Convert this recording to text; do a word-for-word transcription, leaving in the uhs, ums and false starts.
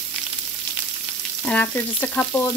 And after just a couple of